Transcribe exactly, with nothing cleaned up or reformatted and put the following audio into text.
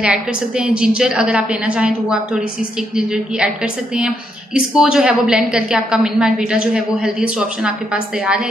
Add कर सकते हैं। जिंजर अगर आप लेना चाहें तो वो आप थोड़ी सी स्टिक जिंजर की ऐड कर सकते हैं। इसको जो है वो ब्लेंड करके आपका मिंट मार्गरीटा जो है वो हेल्दीएस्ट ऑप्शन आपके पास तैयार है।